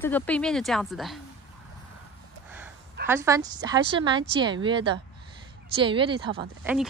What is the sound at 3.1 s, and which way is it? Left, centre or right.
A woman's voice, centre.